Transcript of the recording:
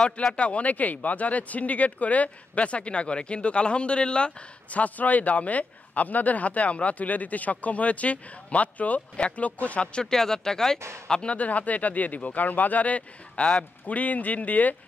পাওয়ার টিলারটা অনেকেই বাজারে সিন্ডিকেট করে বেচা কিনা করে, কিন্তু আলহামদুলিল্লাহ সাশ্রয়ী দামে আপনাদের হাতে আমরা তুলে দিতে সক্ষম হয়েছি। মাত্র 1,67,000 টাকায় আপনাদের হাতে এটা দিয়ে দিব। কারণ বাজারে 20 ইঞ্জিন দিয়ে